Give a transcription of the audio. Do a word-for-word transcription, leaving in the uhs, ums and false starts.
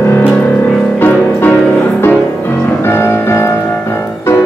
(no speech)